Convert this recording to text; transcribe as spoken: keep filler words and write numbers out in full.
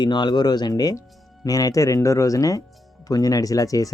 ఈ నాలుగో రోజు అండి. నేనైతే రెండో రోజునే పుంజు నడిచేలా చేశాను.